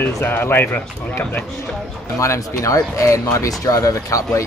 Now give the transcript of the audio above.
Is Laverer on Cup Day. My name's Ben Hope, and my best drive over Cup Week